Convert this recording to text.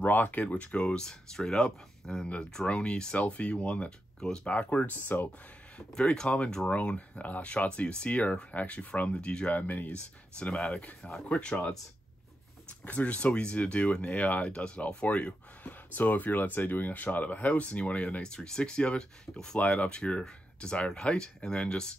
Rocket, which goes straight up, and then the droney selfie one that goes backwards. So very common drone shots that you see are actually from the DJI Mini's cinematic quick shots, because they're just so easy to do and the AI does it all for you. So if you're, let's say, doing a shot of a house and you want to get a nice 360 of it, you'll fly it up to your desired height and then just